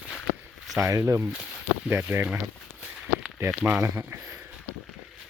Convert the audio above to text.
สายเริ่ม แดดแรงแล้วครับ แดดมาแล้วฮะ